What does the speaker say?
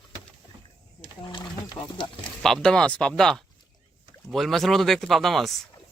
পাবদা মাছ, পাবদা বোল মাছের মতো দেখতে পাবদা মাছ।